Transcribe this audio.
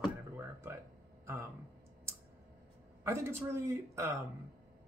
Everywhere, but I think it's really